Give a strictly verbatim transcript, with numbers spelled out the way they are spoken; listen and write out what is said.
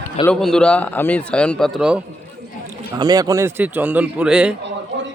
Hello বন্ধুরা, আমি সায়ন পাত্র। আমি এখন এসেছি চন্দনপুরে।